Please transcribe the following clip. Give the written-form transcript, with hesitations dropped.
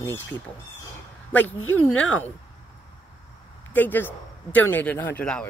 These people. Like, you know, they just donated $100.